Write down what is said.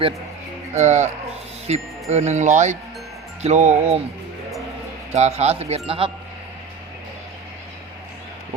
11 10 100 กิโลโอห์ม จากขา 11 นะครับ